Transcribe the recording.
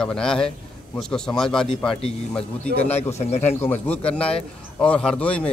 बनाया है। मुझको समाजवादी पार्टी की मजबूती करना है, को संगठन को मजबूत करना है और हरदोई में।